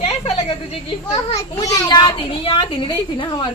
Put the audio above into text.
कैसा लगा तुझे गिफ्ट? मुझे याद ही नहीं रही थी ना हमारे।